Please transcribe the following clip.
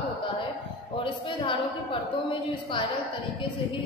होता है और इसमें धारों की परतों में जो स्पाइरल तरीके से ही।